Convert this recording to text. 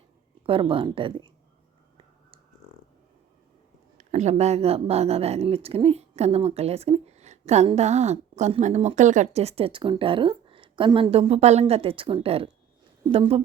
కూర బాగుంటుంది. అట్లా బాగా బాగా వేగనిచ్చుకుని కంద ముక్కలు వేసుకుని, కంద కొంతమంది ముక్కలు కట్ చేసి తెచ్చుకుంటారు, కొంతమంది దుంప పలంగా తెచ్చుకుంటారు. దుంప.